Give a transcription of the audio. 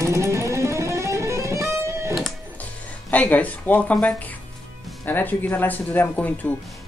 Hey guys, welcome back. Electric guitar lesson. Today I'm going to